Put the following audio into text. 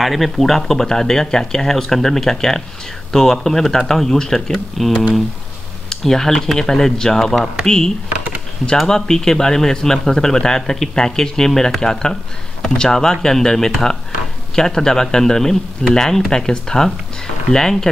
बारे में पूरा आपको बता देगा क्या क्या है उसके अंदर में, क्या क्या है। तो आपको मैं बताता हूँ यूज़ करके। यहाँ लिखेंगे पहले जावा पी। जावा पी के बारे में जैसे मैं आपको सबसे पहले बताया था कि पैकेज नेम मेरा क्या था, जावा के अंदर में था। क्या था जावा के अंदर में? लैंग पैकेज था। लैंग के